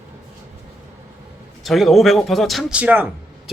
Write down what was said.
저희가 너무 배고파서 참치랑.